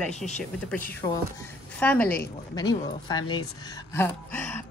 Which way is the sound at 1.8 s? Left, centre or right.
Centre.